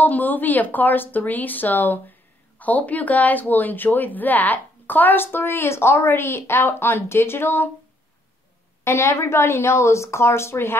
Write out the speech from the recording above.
Movie of Cars 3, so hope you guys will enjoy that. Cars 3 is already out on digital, and everybody knows Cars 3.